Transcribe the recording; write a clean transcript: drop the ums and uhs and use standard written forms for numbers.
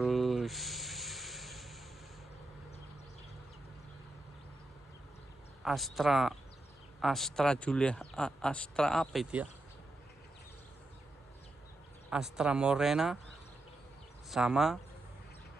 Terus Astra Julia, Astra apa itu ya? Astra Morena sama.